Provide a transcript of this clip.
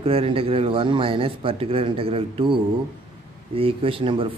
Particular integral 1 minus particular integral 2, ఇది equation number.